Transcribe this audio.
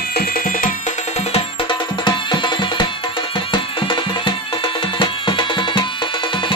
(no speech)